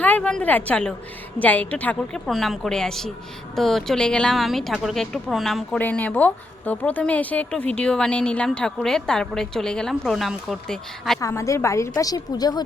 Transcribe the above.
High বন্ধুরা, চলো যাই একটু ঠাকুরকে প্রণাম করে আসি। তো চলে গেলাম আমি ঠাকুরকে একটু প্রণাম করে নেব। তো প্রথমে এসে একটু ভিডিও বানিয়ে নিলাম ঠাকুরের, তারপরে চলে গেলাম প্রণাম করতে। আর আমাদের বাড়ির পাশে পূজা।